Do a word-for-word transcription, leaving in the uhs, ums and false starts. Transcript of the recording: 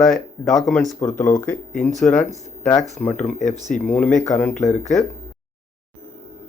Documents பொறுத்தளவுக்கு insurance, tax மற்றும் FC மூணுமே கரண்ட்டில் இருக்குது.